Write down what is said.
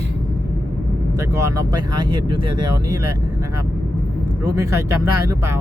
แต่ก่อนเราไปหาเห็ดอยู่แถวๆนี้แหละนะครับ รู้มีใครจำได้หรือเปล่า